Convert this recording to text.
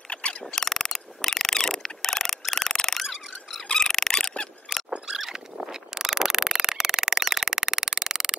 (no speech)